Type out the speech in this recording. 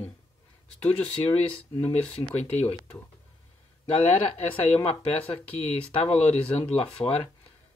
Studio Series número 58. Galera, essa aí é uma peça que está valorizando lá fora.